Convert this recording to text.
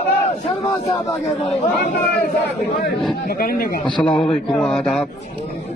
शर्मा साहब आगे बढ़ो। अस्सलाम वालेकुम, आदाब।